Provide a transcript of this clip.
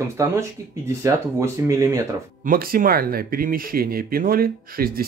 Станочке 58 мм. Максимальное перемещение пиноли 60.